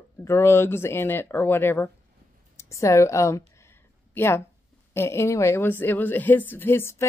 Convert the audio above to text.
drugs in it or whatever. So, yeah. Anyway, it was his.